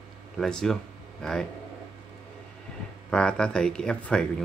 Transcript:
là dương. Đấy. Và ta thấy cái f phẩy của chúng.